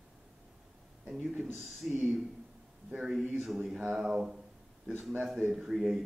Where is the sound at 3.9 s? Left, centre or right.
Centre.